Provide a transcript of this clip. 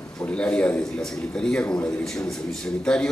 Por el área de la Secretaría como la Dirección de Servicios Sanitarios.